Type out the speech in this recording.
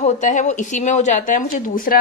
होता है वो इसी में हो जाता है। मुझे दूसरा